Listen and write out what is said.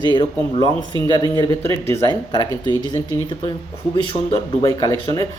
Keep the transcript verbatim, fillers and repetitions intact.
যে এরকম long finger রিংয়ের ভেতরে ডিজাইন, তারা কিন্তু এই ডিজাইনটি নিতে পারেন। খুবই সুন্দর দুবাই কালেকশনের।